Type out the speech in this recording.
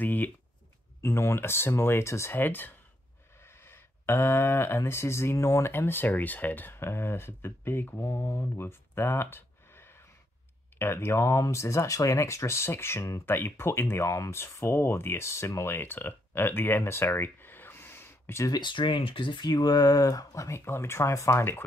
The Norn Assimilator's head. And this is the Norn Emissary's head. The big one with that. The arms. There's actually an extra section that you put in the arms for the Assimilator, the Emissary, which is a bit strange because if you let me try and find it quickly.